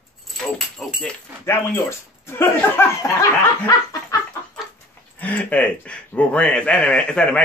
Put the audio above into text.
Oh, yeah. That one yours. Hey, Wolverine, it's anime. It's anime.